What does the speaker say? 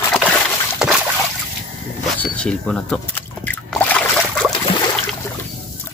Basta cellphone na to.